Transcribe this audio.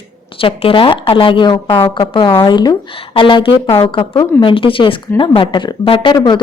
చక్కెర, అలాగే ఒక పావు కప్పు ఆయిల్, అలాగే పావు కప్పు మెల్ట్ చేసుకున్న బటర్.